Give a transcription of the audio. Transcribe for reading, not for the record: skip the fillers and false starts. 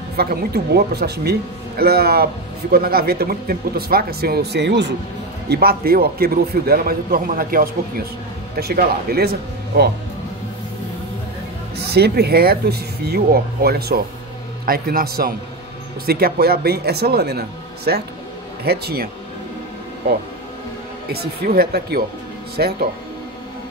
Faca muito boa para sashimi. Ela ficou na gaveta muito tempo com outras facas, sem uso. E bateu, ó, quebrou o fio dela, mas eu tô arrumando aqui aos pouquinhos até chegar lá, beleza? Ó, sempre reto esse fio, ó, olha só a inclinação. Você tem que apoiar bem essa lâmina, certo? Retinha. Ó, esse fio reto aqui, ó, certo, ó.